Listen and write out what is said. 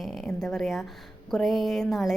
എന്താ പറയുക, കുറേ നാൾ.